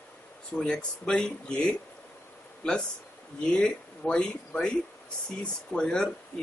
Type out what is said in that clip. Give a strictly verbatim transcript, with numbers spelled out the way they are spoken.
So x by a plus a y by c square.